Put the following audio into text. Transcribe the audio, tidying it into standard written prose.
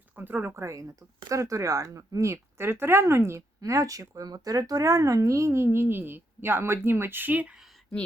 Під контроль України. Тобто територіально. Ні. Територіально ні. Не очікуємо. Територіально ні, ні, ні, ні, ні. Одні мечі. Ні.